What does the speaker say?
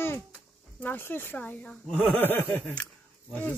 맛있어요. 맛있.